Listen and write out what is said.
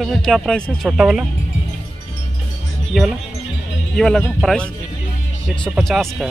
क्या प्राइस है छोटा वाला? ये वाला का प्राइस 150 का।